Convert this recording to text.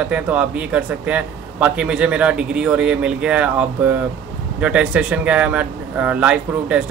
हैं तो आप भी ये कर सकते हैं। बाकी मुझे मेरा डिग्री और ये मिल गया है। अब जो अटेस्टेशन का है, मैं live proof.